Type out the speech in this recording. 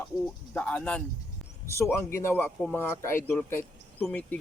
O daanan. So ang ginawa ko, mga ka-idol, kay tumitig.